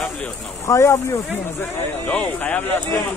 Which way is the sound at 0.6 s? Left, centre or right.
Left.